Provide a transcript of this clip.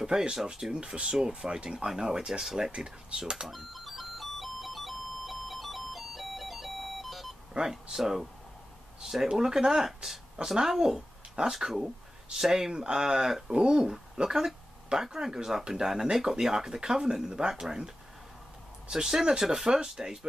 Prepare yourself, student, for sword fighting. I know, I just selected sword fighting. Right, so, say, oh, look at that. That's an owl. That's cool. Same, oh, look how the background goes up and down, and they've got the Ark of the Covenant in the background. So similar to the first stage, but